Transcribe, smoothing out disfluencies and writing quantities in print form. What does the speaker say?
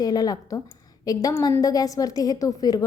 यायला लागतो. एकदम मंद गॅसवरती हे तूप.